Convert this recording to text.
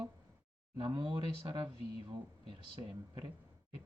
L'amore sarà vivo per sempre e.